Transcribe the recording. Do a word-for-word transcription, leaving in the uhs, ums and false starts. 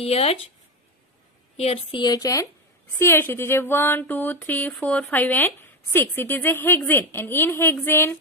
H, here C H and C H. It is a one, two, three, four, five and six. It is a hexane, and in hexane.